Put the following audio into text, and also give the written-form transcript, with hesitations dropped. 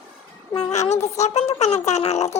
मग आम्ही दुसऱ्या पण दुकानात जाऊन आलो.